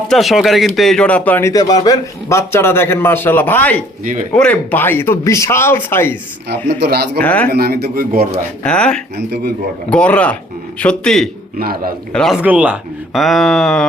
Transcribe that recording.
বাচ্চা সহকারে কিন্তু এই জোড়া আপনারা নিতে পারবেন। বাচ্চাটা দেখেন মার্শাল্লাহ ভাই। জি ভাই। ওরে ভাই, এ তো বিশাল সাইজ। আপনি তো রাজগোল্লা হ্যাঁ? বলেন, আমি তো কই গররা। হ্যাঁ, আমি তো কই গররা। গররা সত্যি? না, রাজগোল্লা। রাসগোল্লা।